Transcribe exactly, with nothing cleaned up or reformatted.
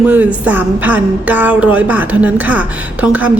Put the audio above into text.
หมื่นสามพันเก้าร้อย บาทเท่านั้นค่ะ ทองคำ